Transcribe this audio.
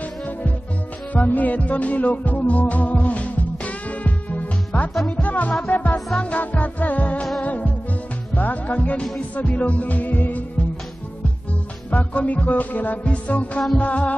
Famille etondi lokumu, bato mitema mabe basangaka te, bakangeli biso bilongi, bakomi koyokela biso nkanda.